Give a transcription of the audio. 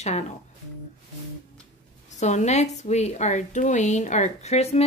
Channel. So next we are doing our Christmas.